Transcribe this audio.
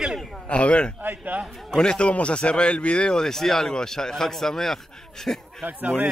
A ver, con esto vamos a cerrar el video. Decía algo, Hag Sameach.